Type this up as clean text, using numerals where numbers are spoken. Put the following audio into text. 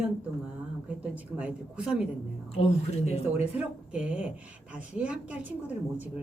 동안 그랬던 지금 아이들이 고3이 됐네요. 그러네요. 그래서 올해 새롭게 다시 함께할 친구들을 모집을.